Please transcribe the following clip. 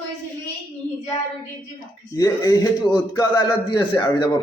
কৈছিলি নিসিজা আলু দি যি ভাত খাইছিলো। এই সেইটো অতকা দাইলত দি আছে আৰু এতিয়া।